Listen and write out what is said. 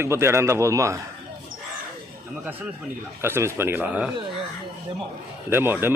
10 இடம் இருந்தால் போதுமா? நம்ம கஸ்டமைஸ் பண்ணிக்கலாம். கஸ்டமைஸ் பண்ணிக்கலாம். Demo. Demo.